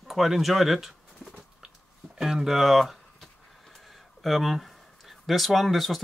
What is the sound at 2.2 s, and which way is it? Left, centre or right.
Speech, centre.